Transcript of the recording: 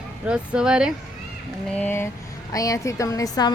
રોજ સવારે. અને અહીંયાથી તમને સામે.